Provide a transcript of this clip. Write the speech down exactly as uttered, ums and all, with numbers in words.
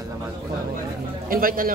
Mahal po namin. Invite na lang.